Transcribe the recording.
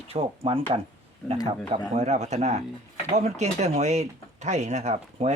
โชคมันกันนะครับ กับหวยลาวพัฒนาบ่มันเก่งแต่หวยไทยนะครับหวย